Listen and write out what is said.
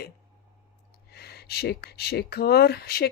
Shekhar.